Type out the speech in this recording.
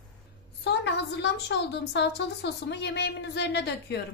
Sonra hazırlamış olduğum salçalı sosumu yemeğimin üzerine döküyorum.